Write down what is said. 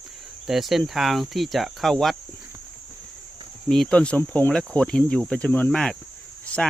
แต่เส้นทางที่จะเข้าวัด มีต้นสมพงและโขดหินอยู่เป็นจำนวนมาก สร้าง